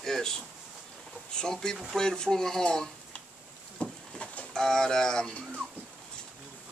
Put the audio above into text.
Is some people play the flugelhorn at.